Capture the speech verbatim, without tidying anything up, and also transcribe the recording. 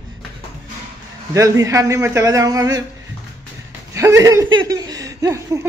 जल्दी यार, नहीं मैं चला जाऊंगा फिर। जल्दी जल्दी।